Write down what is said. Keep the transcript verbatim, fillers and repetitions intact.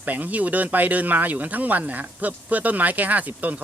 แป๋งหิ้วเดินไปเดินมาอยู่กันทั้งวันนะฮะเพื่อเพื่อต้นไม้แค่ห้าสิบต้น